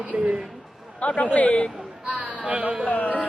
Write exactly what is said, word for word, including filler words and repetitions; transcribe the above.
ลิง ชอบน้องลิง อ่า น้องเลย